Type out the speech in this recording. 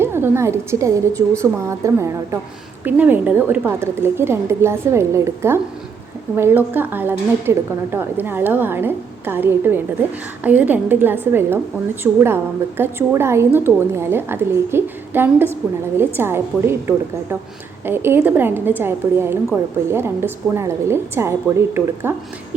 അതൊന്ന് അരിച്ചിട്ട് അതിന്റെ ജ്യൂസ് മാത്രം വേണം കേട്ടോ. പിന്നെ വേണ്ടത് ഒരു പാത്രത്തിലേക്ക് 2 ഗ്ലാസ് വെള്ളം എടുക്കുക. വെള്ളമൊക്കെ അളന്നിട്ട് എടുക്കണം കേട്ടോ. ഇതിന് അളവാണ് കാര്യമായിട്ട് വേണ്ടത്. അതിൽ 2 ഗ്ലാസ് വെള്ളം ഒന്ന് ചൂടാവാൻ വെക്കുക. ചൂടായി എന്ന് തോന്നിയാൽ അതിലേക്ക് 2 സ്പൂൺ അളവിൽ ചായപ്പൊടി ഇട്ട് കൊടുക്കുക കേട്ടോ. ഏത് ബ്രാൻഡിന്റെ ചായപ്പൊടി ആയാലും കുഴപ്പമില്ല. 2 സ്പൂൺ അളവിൽ ചായപ്പൊടി ഇട്ട് കൊടുക്കുക.